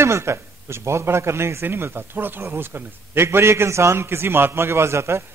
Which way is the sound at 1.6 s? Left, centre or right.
Right.